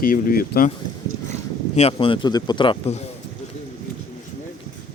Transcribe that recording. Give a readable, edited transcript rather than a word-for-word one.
Київ Львів, так? Як вони туди потрапили?